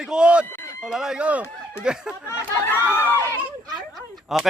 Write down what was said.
Likod! O, lalay, go. Sige. Okay.